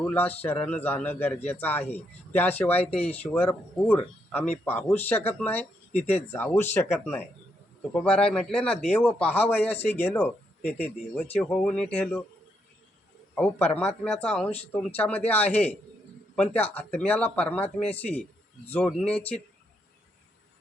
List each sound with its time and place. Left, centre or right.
0.0 s speech: centre
2.7 s speech: left
3.0 s speech: centre
7.9 s speech: centre
13.4 s speech: centre